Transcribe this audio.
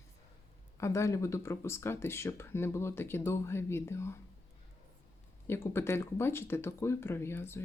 А далі буду пропускати, щоб не було таке довге відео. Яку петельку бачите, такою пров'язую.